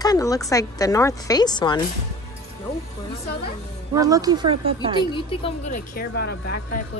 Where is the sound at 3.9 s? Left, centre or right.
Centre.